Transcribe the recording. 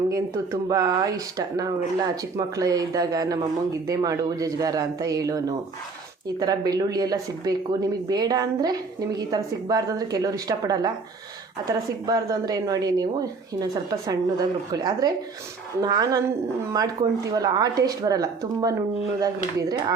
ನಮಗಂತೂ ತುಂಬ ಇಷ್ಟ. ನಾವೆಲ್ಲ ಚಿಕ್ಕ ಮಕ್ಕಳೇ ಇದ್ದಾಗ ನಮ್ಮ ಅಮ್ಮಂಗೆ ಇದ್ದೇ ಮಾಡು ಜಜ್ಗಾರ ಅಂತ ಹೇಳೋನು. ಈ ಥರ ಬೆಳ್ಳುಳ್ಳಿ ಎಲ್ಲ ಸಿಗಬೇಕು ನಿಮಗೆ. ಬೇಡ ಅಂದರೆ, ನಿಮಗೆ ಈ ಥರ ಸಿಗಬಾರ್ದು ಅಂದರೆ, ಕೆಲವ್ರು ಇಷ್ಟಪಡಲ್ಲ. ಆ ಥರ ಸಿಗಬಾರ್ದು ಅಂದರೆ ಏನು ಮಾಡಿ ನೀವು, ಇನ್ನೊಂದು ಸ್ವಲ್ಪ ಸಣ್ಣದಾಗಿ ರುಬ್ಕೊಳ್ಳಿ. ಆದರೆ ನಾನು ಮಾಡ್ಕೊತೀವಲ್ಲ, ಆ ಟೇಸ್ಟ್ ಬರೋಲ್ಲ. ತುಂಬ ನುಣ್ಣದಾಗಿ ರುಬ್ಬಿದರೆ.